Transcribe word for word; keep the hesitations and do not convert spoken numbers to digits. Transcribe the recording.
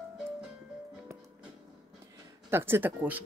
Так, це також.